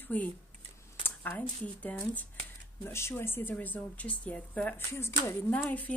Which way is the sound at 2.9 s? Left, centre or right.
Left.